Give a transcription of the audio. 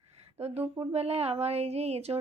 তো দুপুরবেলায় আবার এই যে এঁচোড়।